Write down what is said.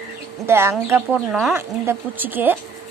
இந்த அங்கே போடணும் இந்த குச்சிக்கு.